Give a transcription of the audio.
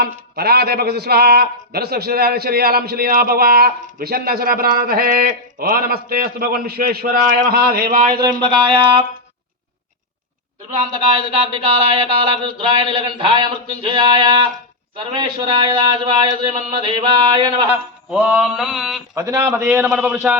పరాదేవగ స్వాహ దర్శక్షర్యాలం శ్రీనా భగవా విషన్నసరప్రాణతహే. ఓ నమస్తే అస్తు భగవన్ విశ్వేశ్వరాయ మహాదేవాయ త్ర్యంబకాయ త్రిపురాంతకాయ త్రికాగ్నికాలాయ కాలాగ్నిరుద్రాయ నీలకంఠాయ మృత్యుంజయాయ సర్వేశ్వరాయ రాజవాయ శ్రీమన్మదేవాయ నమః. ఓం నం పతినామదే నమః. పురుషాయ.